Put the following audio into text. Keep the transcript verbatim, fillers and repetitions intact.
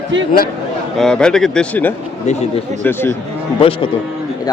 না। আহ, ভাই, এটা কি দেশি না? দেশি, দেশি। দেশি। বয়স কত? এটা।